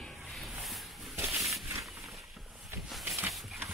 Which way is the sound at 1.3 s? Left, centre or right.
Centre.